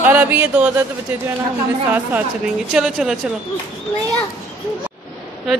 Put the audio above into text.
और अभी ये दो अदद बच्चे जो है ना हमारे साथ साथ चलेंगे। चलो चलो चलो। तो।